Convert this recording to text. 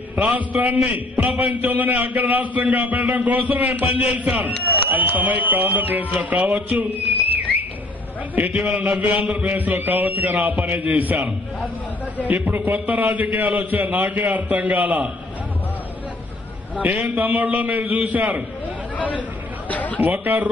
రాష్ట్రాన్ని ప్రపంచంలోనే అగ్ర రాష్ట్రంగా పెట్టడం కోసం నేను పనిచేశాను. అది సమైక్య ఆంధ్రప్రదేశ్ లో కావచ్చు, ఇటీవల నవ్య ఆంధ్రప్రదేశ్ లో కావచ్చు, కానీ ఆ పనే చేశాను. ఇప్పుడు కొత్త రాజకీయాలు వచ్చే నాకే అర్థం కాల. ఏం తమ్ముళ్ళు మీరు చూశారు, ఒక